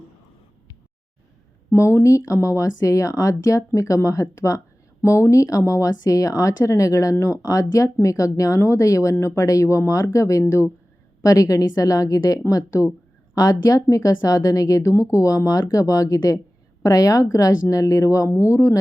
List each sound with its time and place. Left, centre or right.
2.0 s speech: left